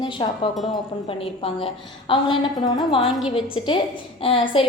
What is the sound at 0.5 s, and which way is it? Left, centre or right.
Speech, centre.